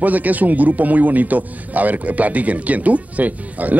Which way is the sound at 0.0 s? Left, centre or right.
Right.